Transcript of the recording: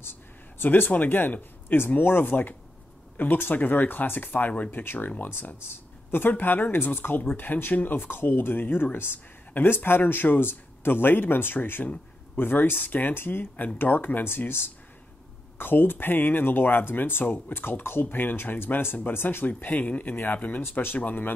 So this one, again, is more of like, it looks like a very classic thyroid picture in one sense. The third pattern is what's called retention of cold in the uterus. And this pattern shows delayed menstruation with very scanty and dark menses, cold pain in the lower abdomen, so it's called cold pain in Chinese medicine, but essentially pain in the abdomen, especially around the